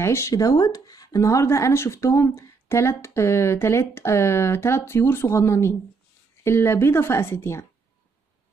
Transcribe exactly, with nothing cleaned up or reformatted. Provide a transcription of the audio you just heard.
العش دوت. النهارده أنا شفتهم تلات آه تلات آه تلات طيور صغننين، البيضة فقست يعني.